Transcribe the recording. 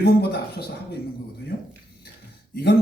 일본보다 앞서서 하고 있는 거거든요. 이건.